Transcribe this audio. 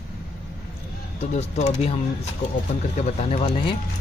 तो दोस्तों अभी हम इसको ओपन करके बताने वाले हैं।